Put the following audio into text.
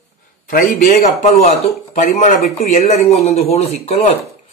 Fry ಬೇಗ ಅಪ್ಪಲು ಆತು, ಪರಿಮಳ ಬಿಟ್ಟು ಎಲ್ಲರಿಗೂ ಒಂದೊಂದು ಹೋಳು ಸಿಕ್ಕಲು ಆತು.